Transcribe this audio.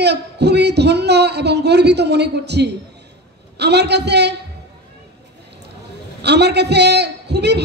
খুবই ধন্য এবং গর্বিত মনে করছি। আমার কাছে খুবই।